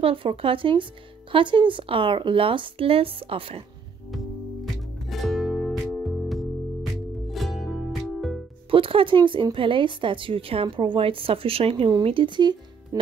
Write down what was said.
For cuttings, cuttings are lost less often. Put cuttings in place that you can provide sufficient humidity.